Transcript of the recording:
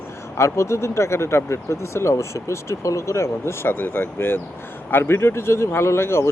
আর প্রতিদিন টাকা rate update পেতে চাইলে অবশ্যই পেজটি ফলো করে আমাদের সাথে থাকবেন। আর ভিডিওটি যদি ভালো লাগে অবশ্যই।